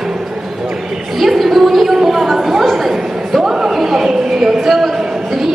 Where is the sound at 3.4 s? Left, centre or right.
Centre.